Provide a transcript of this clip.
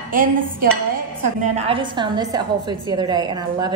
In the skillet. So then I just found this at Whole Foods the other day and I love it.